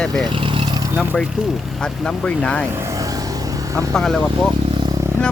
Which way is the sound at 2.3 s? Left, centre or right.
Left.